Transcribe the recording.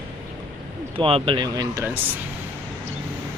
Ito nga pala yung entrance.